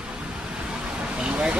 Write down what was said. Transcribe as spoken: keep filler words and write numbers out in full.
Quay.